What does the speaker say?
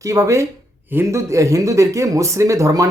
কীভাবে হিন্দুদেরকে মুসলিমে।